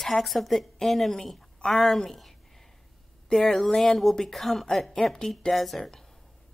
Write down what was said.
Attacks of the enemy army. Their land will become an empty desert.